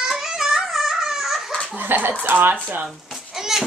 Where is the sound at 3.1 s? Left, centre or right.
Centre.